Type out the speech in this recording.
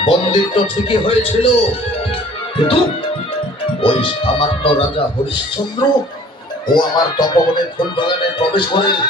বন্দিত্ব ঠিকই হয়েছিল, কিন্তু ওই সামান্য রাজা হরিশ্চন্দ্র ও আমার তপবনের ফুল বাগানে প্রবেশ করে।